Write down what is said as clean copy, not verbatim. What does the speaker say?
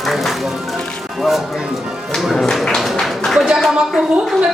Слава Україні! Подяка Макогону.